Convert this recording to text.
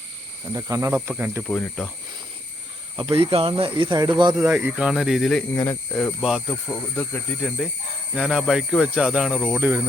എന്റെ കണ്ണടപ്പം കണ്ടിട്ട് പോയിട്ടോ. അപ്പോൾ ഈ കാണുന്ന ഈ സൈഡ് ഭാഗത്ത് ഈ കാണുന്ന രീതിയിൽ ഇങ്ങനെ ഭാഗത്ത് ഇത് കെട്ടിയിട്ടുണ്ട്. ഞാൻ ആ ബൈക്ക് വെച്ച അതാണ് റോഡ് വരുന്നത്.